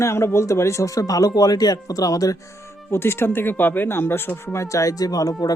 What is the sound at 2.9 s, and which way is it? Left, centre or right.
Speech, left.